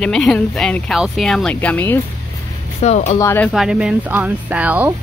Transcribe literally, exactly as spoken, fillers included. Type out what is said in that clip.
Vitamins and calcium, like gummies. So a lot of vitamins on sale.